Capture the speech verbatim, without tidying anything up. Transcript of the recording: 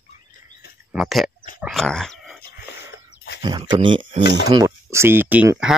มาแทะขา ต้นนี้มีทั้งหมดสี่กิ่งห้า